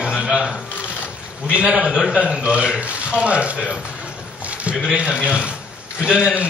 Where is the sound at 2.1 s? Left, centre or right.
Centre.